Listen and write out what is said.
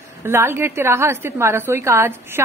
लाल gate तिराहा स्थित मां रसोई का आज